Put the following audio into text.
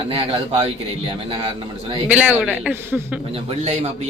அன்னையாக்கள் அது பாவிக்கிறேன் இல்லையா? என்ன காரணம்னு சொன்னா விலை கூட. கொஞ்சம் வெள்ளையும் அப்படி.